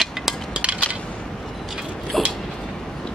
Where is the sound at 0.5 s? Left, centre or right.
Right.